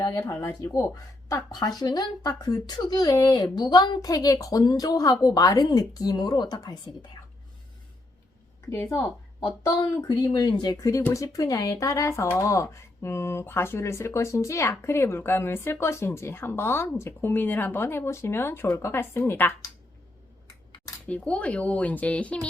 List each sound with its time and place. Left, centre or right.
0.3 s speech: left
1.5 s speech: left
10.3 s speech: left
21.1 s speech: centre